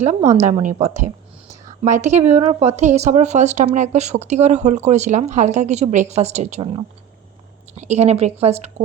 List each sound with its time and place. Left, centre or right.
0.3 s a woman's voice: right